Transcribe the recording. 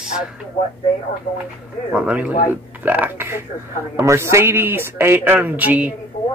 Well, let me look at the back. A Mercedes AMG.